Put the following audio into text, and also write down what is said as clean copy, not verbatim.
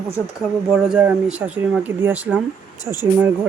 প্রসাদ খাবো বড় যার আমি শাশুড়ি মাকে দিয়ে আসলাম শাশুড়ি মায়ের ঘর।